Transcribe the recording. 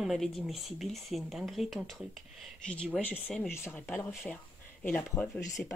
On m'avait dit, mais Sybille, c'est une dinguerie ton truc. J'ai dit, ouais, je sais, mais je ne saurais pas le refaire. Et la preuve, je ne sais pas.